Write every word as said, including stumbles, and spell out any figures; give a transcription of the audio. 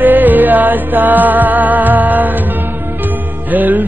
Está el.